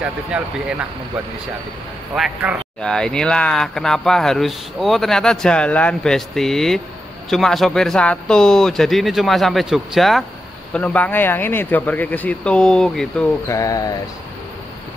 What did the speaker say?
Inisiatifnya lebih enak membuat inisiatif. Leker. Ya inilah kenapa harus, oh ternyata jalan Besti cuma sopir satu. Jadi ini cuma sampai Jogja, penumpangnya yang ini dioper ke situ gitu guys.